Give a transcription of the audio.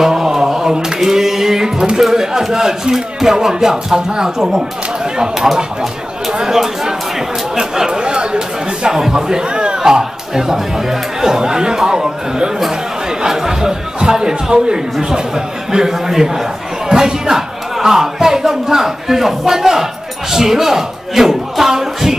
一同学会22期，不要忘掉，常常要做梦。啊，好了好了，你在我旁边啊，在我旁边，我你把我可能差点超越你们上，没有那么厉害了，开心了啊！带动唱就是欢乐、喜乐、有朝气。